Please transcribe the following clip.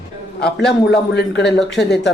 आपल्या मुलामुलींकडे लक्ष देताना.